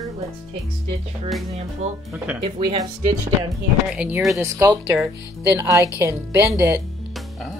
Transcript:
Let's take Stitch, for example. Okay. If we have Stitch down here and you're the sculptor, then I can bend it.